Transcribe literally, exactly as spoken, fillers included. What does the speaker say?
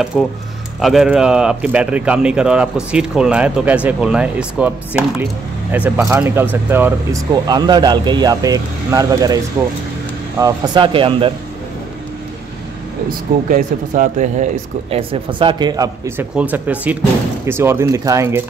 आपको अगर आपकी बैटरी काम नहीं कर रहा और आपको सीट खोलना है तो कैसे खोलना है, इसको आप सिंपली ऐसे बाहर निकाल सकते हैं और इसको अंदर डाल के यहाँ पे एक नार वगैरह इसको फंसा के अंदर, इसको कैसे फंसाते हैं, इसको ऐसे फंसा के आप इसे खोल सकते हैं। सीट को किसी और दिन दिखाएंगे।